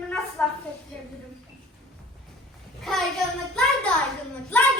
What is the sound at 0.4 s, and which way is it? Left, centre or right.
Speech, centre.